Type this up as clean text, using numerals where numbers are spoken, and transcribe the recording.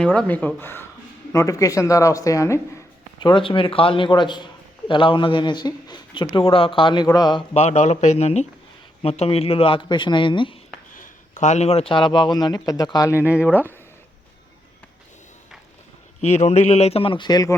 కూడా మీకు నోటిఫికేషన్ ద్వారా వస్తాయని చూడొచ్చు. మీరు కాలనీ కూడా ఎలా ఉన్నది అనేసి. చుట్టూ కూడా కాలనీ కూడా బాగా డెవలప్ అయిందండి. మొత్తం ఇల్లులు ఆక్యుపేషన్ అయ్యింది. కాలనీ కూడా చాలా బాగుందండి. పెద్ద కాలనీ అనేది కూడా. ఈ రెండు ఇల్లులు అయితే మనకు సేల్కి.